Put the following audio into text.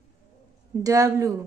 W.